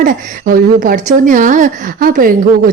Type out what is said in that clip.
അയ്യോ പഠിച്ചോന്നെ, ആ പെങ്കു.